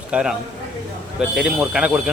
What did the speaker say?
നമസ്കാരമാണ്. ബത്തേരി മൂർഖാനെ കൊടുക്കുന്ന.